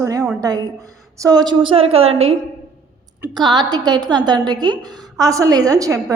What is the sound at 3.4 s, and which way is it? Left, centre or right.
A woman's voice, right.